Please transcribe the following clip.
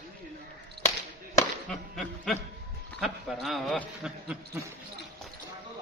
پراں ہو۔